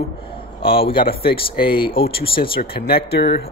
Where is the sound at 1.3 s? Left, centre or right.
Left.